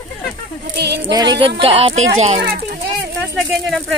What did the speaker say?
Very good ka, ate dyan. Tapos lagyan nyo ng